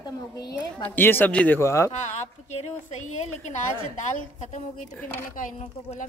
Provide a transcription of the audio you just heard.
खत्म हो गई है। ये सब्जी देखो आप। हाँ, आप कह रहे हो सही है, लेकिन आज दाल खत्म हो गई तो फिर मैंने कहा इन लोगों को बोला।